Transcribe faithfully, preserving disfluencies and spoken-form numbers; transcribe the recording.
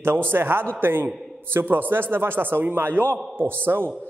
Então, o Cerrado tem seu processo de devastação em maior porção.